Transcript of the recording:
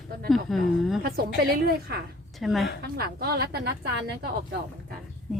ต้นนั้นออกดอกผสมไปเรื่อยๆค่ะ ใช่ไหม ข้างหลังก็รัตนจารย์นั้นก็ออกดอกเหมือนกัน